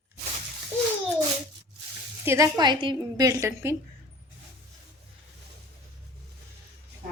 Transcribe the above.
ते दाखवा आहे ती बेल्ट आणि पिन.